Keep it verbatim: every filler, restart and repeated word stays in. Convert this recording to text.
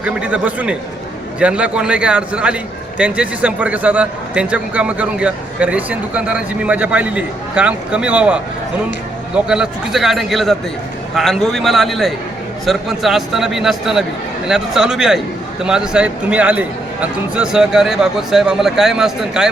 कमिटीचं बसू नये. ज्यांना कोणालाही काही अडचण आली त्यांच्याशी संपर्क साधा, त्यांच्याकडून कामं करून घ्या. कारण रेशन दुकानदारांची मी मजा पाहिलेली आहे. काम कमी व्हावा म्हणून लोकांना चुकीचं गायडन केलं जाते. हा अनुभवही मला आलेला आहे, सरपंच असताना बी नसताना बी, आणि आता चालू बी आहे. तर माझं साहेब तुम्ही आले आणि तुमचं सहकार्य भागवत साहेब आम्हाला कायम असतं, काय.